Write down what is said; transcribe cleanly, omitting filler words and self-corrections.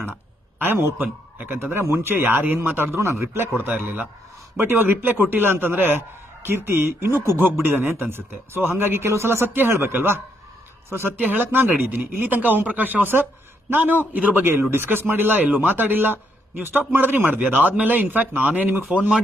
I am open. ಯಾಕಂತಂದ್ರೆ ಮುಂಚೆ ಯಾರು ಏನ್ ಮಾತಾಡಿದ್ರು ನಾನು ರಿಪ್ಲೈ ಕೊಡ್ತಾ ಇರಲಿಲ್ಲ. ಬಟ್ ಇವಾಗ ರಿಪ್ಲೈ ಕೊಟ್ಟಿಲ್ಲ ಅಂತಂದ್ರೆ ಕೀರ್ತಿ ಇನ್ನೂ ಕುಗ್ಗೋಗ್ಬಿಟ್ಟಿದ್ದಾನೆ ಅಂತ ಅನ್ಸುತ್ತೆ. ಸೊ ಹಾಗಾಗಿ ಕೆಲವು ಸಲ ಸತ್ಯ ಹೇಳ್ಬೇಕಲ್ವಾ? ಸೊ ಸತ್ಯ ಹೇಳಕ್ ನಾನು ರೆಡಿ ಇದ್ದೀನಿ. ಇಲ್ಲಿ ತನಕ ಓಂ ಪ್ರಕಾಶ್ ರಾವ್ ಸರ್, ನಾನು ಇದ್ರ ಬಗ್ಗೆ ಎಲ್ಲೂ ಡಿಸ್ಕಸ್ ಮಾಡಿಲ್ಲ, ಎಲ್ಲೂ ಮಾತಾಡಿಲ್ಲ. ನೀವು ಸ್ಟಾಪ್ ಮಾಡಿದ್ರಿ ಮಾಡಿದ್ವಿ. ಅದಾದ್ಮೇಲೆ ಇನ್ಫ್ಯಾಕ್ಟ್ ನಾನೇ ನಿಮಗೆ ಫೋನ್ ಮಾಡಿ.